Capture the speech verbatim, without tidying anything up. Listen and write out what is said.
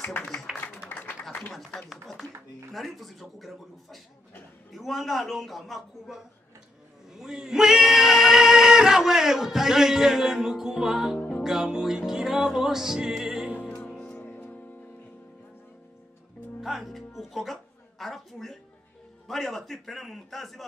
Ntabwo Imana itagize ati nari mvuze ibyo kugira ngo bigufashe iwangalonga amakuba mwira we utayegere mukuba gamuhigira boshi. Kandi ukoga arapfuye bariya batipe namwe mutazi.